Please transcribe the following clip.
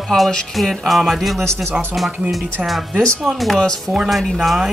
Polish kit. I did list this also on my community tab. This one was $4.99.